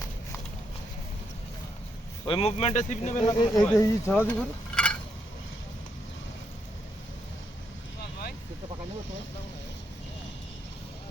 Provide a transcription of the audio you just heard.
ওই মুভমেন্টে সিপ নেবেন না। এই ছাড়া দিব।